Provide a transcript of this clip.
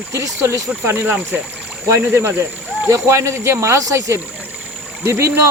30-40 foot পানি নামছে খোয়াই নদীর মাঝে। যে খোয়াই নদীর যে মাছ আইছে, বিভিন্ন।